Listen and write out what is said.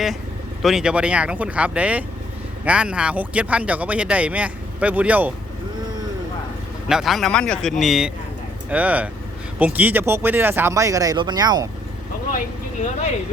ตัวนี้จะบ่ได้ยากน้ำคนขับเด้ งานหา6-7 พันเจ้าก็ไปเฮ็ดได้แม่ไปผู้เดียว แล้วถังน้ำมันก็ขึ้นนี่ เออปงกี้จะพกไปได้ละ3ใบก็ได้รถมันเหย้า 200ยังเหลือได้